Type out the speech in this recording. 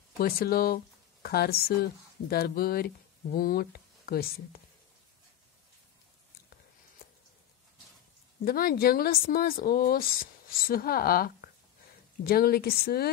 پٔژھلو، کھرسہٕ، دربٲرۍ، ووٗنٛٹھ، قٲصِد۔ دَپان جنگلس منٛز اوس سٕہہ اکھ۔ جنگلہٕ کِس۔